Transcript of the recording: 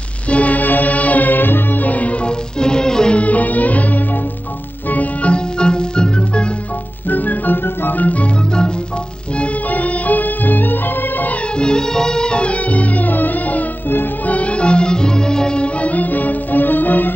(no speech)